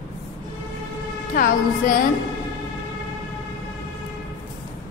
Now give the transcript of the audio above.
Thousand.